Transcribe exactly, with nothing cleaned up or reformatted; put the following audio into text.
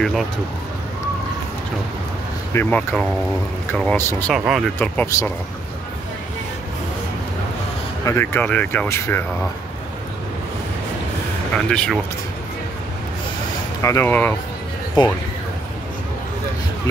Gelato، شوف les macarons، croissants، ça غالي، ضربها بسرعة. هذه كاري كاع واش فيها، ما عنديش الوقت. هذا هو بول.